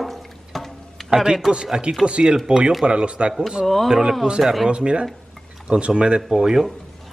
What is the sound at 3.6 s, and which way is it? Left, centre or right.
Speech, centre.